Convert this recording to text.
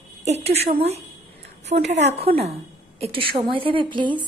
একটু সময়, ফোনটা রাখো না, একটু সময় দেবে প্লিজ?